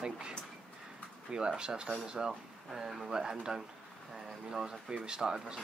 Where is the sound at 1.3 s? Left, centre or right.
Right.